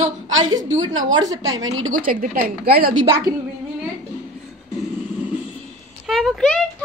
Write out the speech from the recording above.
No, I'll just do it now. What is the time? I need to go check the time. Guys, I'll be back in a minute. Have a great